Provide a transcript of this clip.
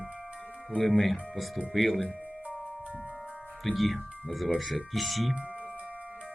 Коли ми поступили, тоді називався КІСІ.